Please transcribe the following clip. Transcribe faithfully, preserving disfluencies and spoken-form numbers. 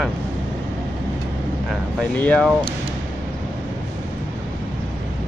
อ่าไฟเลี้ยว